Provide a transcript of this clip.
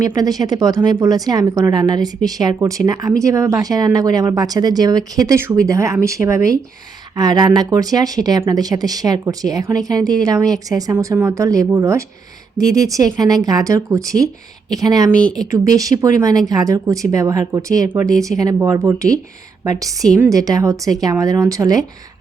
আমি আপনাদের সাথে প্রথমেই বলেছি আমি কোনো রান্নার রেসিপি শেয়ার করছি না। আমি যেভাবে বাসায় রান্না করি, আমার বাচ্চাদের যেভাবে খেতে সুবিধা হয় আমি সেভাবেই রান্না করছি আর সেটাই আপনাদের সাথে শেয়ার করছি। এখন এখানে দিয়ে দিলাম আমি 1 চা চামচের মতো লেবুর রস। দিয়ে দিচ্ছি এখানে গাজর কুচি। এখানে আমি একটু বেশি পরিমাণে গাজর কুচি ব্যবহার করছি। এরপর দিয়েছি এখানে বরবটি বাট সিম, যেটা হচ্ছে কি আমাদের অঞ্চলে।